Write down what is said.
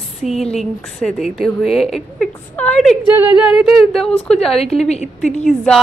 सी link से देखते हुए एक एक्साइटिंग जगह जा रहे थे। उसको जाने के लिए भी इतनी ज़्यादा।